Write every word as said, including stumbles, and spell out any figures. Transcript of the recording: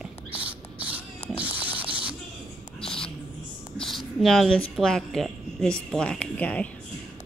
Okay. Now this black guy, this black guy.